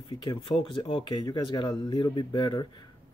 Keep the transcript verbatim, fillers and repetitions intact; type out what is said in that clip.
If you can focus it, okay, you guys got a little bit better.